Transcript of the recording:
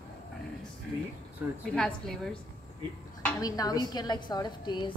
Sweet. So it's It has flavors. I mean, now you can like sort of taste.